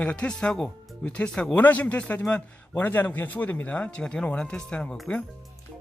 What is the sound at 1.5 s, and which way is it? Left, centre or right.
A man's voice, left.